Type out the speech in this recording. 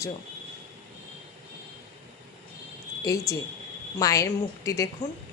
এই যে মায়ের মুখটি দেখুন।